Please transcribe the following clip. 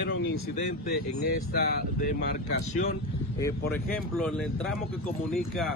Incidente en esta demarcación, por ejemplo, en el tramo que comunica